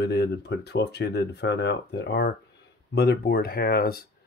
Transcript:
Went in and put a 12th gen in and found out that our motherboard has